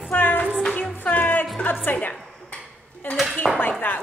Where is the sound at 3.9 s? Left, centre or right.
Left.